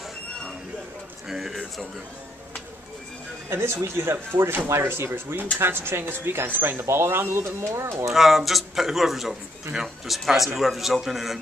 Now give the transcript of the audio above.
And it felt good. And this week you have 4 different wide receivers. Were you concentrating this week on spreading the ball around a little bit more, or? Just whoever's open, you know, just pass it whoever's open, and then.